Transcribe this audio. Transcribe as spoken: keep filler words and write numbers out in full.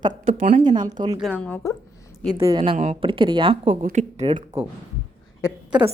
ಪತ್ತು ಪೊಣಂಜ ನಾಲ್ ತೊಲ್ಗ ನಂಗೆ ಇದು ನಂಗೆ ಪಡಿಕೆರೆ ಯಾಕೋಗು ಕಿಟ್ಟು ಎಡ್ಕೋ ಎತ್ತರ.